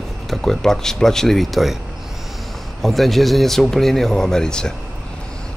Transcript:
Takové plačlivý to je. On ten jazz je něco úplně jiného v Americe.